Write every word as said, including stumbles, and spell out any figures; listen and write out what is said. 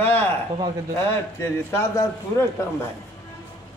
ए तेरी तार तार पूरा काम भाई।